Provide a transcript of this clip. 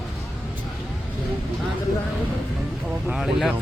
ആളില്ല.